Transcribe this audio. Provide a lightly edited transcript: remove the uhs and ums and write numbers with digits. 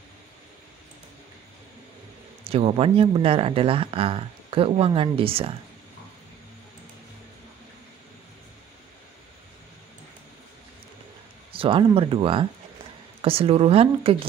Jawaban yang benar adalah A. Keuangan desa. Soal nomor 2. Keseluruhan kegiatan.